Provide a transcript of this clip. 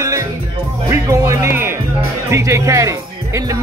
We going in. DJ Caddy in the